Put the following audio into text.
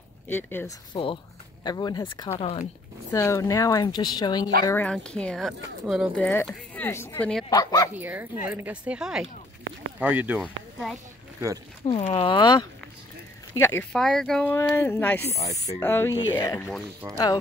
It is full. Everyone has caught on. So now I'm just showing you around camp a little bit. There's plenty of people here. And we're gonna go say hi. How are you doing? Good. Good. Aww. You got your fire going. Nice. I figured we better have a morning fire. Oh,